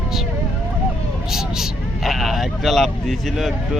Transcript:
একটা লাভ দিয়েছিল একটু।